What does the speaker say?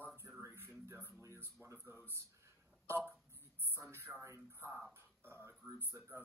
Love Generation definitely is one of those upbeat sunshine pop groups that does.